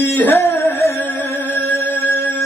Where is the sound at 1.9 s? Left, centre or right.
Left.